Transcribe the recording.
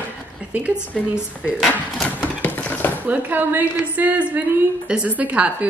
I think it's Vinny's food. Look how big this is, Vinny. This is the cat food.